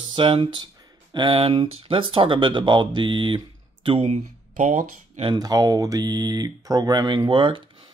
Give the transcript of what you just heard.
And let's talk a bit about the Doom port and how the programming worked.